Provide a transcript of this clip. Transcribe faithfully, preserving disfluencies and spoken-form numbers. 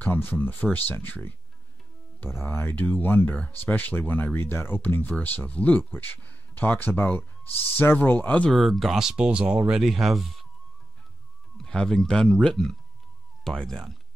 come from the first century. But I do wonder, especially when I read that opening verse of Luke, which talks about several other Gospels already have having been written by then.